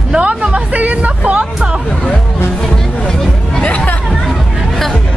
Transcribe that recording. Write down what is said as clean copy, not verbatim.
No, nomás estoy viendo fotos.